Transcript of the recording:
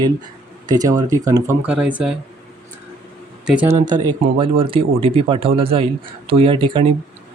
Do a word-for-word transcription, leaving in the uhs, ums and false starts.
त्याच्यावरती कन्फर्म करायचं आहे. त्याच्यानंतर एक मोबाईलवरती O T P पाठवला जाईल, तो या ठिकाणी.